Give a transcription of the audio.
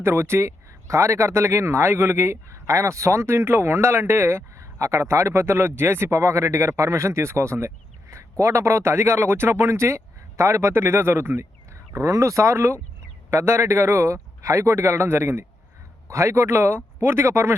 వచ్చి కార్యకర్తలకి నాయకులకి ఆయన సొంత ఇంట్లో ఉండాలంటే అక్కడ తాడిపత్రిలో జేసీ ప్రభాకర్ రెడ్డి గారి పర్మిషన్ తీసుకోవాల్సిందే. కూటమి ప్రభుత్వ అధికారంలోకి వచ్చినప్పటి నుంచి తాడిపత్రిలో ఇదే జరుగుతుంది. 2 సార్లు పెద్దారెడ్డి గారు హైకోర్టుకి వెళ్ళడం జరిగింది. హైకోర్టులో పూర్తిగా పర్మిషన్.